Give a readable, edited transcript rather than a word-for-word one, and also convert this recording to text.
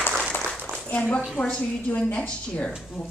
And what course are you doing next year? We'll